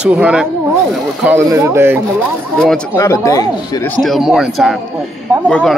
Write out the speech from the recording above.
200, and we're calling it a day. Going to, not a day, shit, it's still morning time. We're gonna